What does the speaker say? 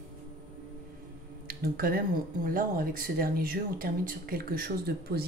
Donc quand même, là, avec ce dernier jeu, on termine sur quelque chose de positif.